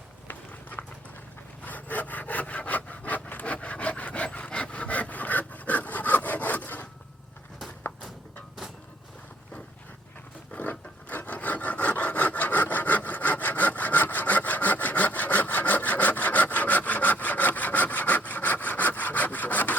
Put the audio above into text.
(no speech)